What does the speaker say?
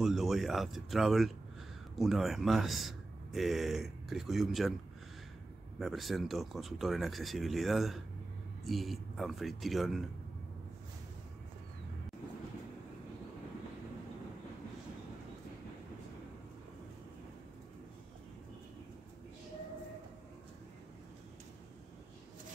All the Way Up Travel. Una vez más, Chris Kouyoumdjian, me presento, consultor en accesibilidad y anfitrión.